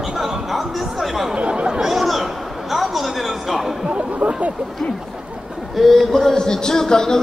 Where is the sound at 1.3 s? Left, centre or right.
Right.